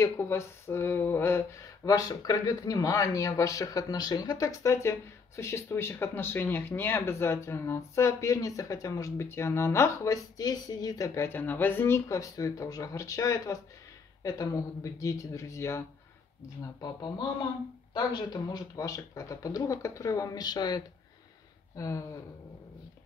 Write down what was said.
У вас крадет внимание в ваших отношениях. Это, кстати, в существующих отношениях не обязательно. Соперница, хотя, может быть, и она на хвосте сидит, опять она возникла, все это уже огорчает вас. Это могут быть дети, друзья, не знаю, папа, мама. Также это может ваша какая-то подруга, которая вам мешает.